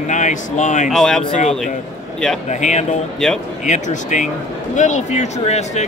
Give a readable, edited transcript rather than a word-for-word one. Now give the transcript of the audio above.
Nice lines. Oh, absolutely. The handle. Yep. Interesting. Little futuristic.